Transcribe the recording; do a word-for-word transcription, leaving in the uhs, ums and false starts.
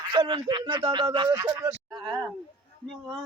সর্বনাশ করে না দাদা, দাদা সর্বনাশ।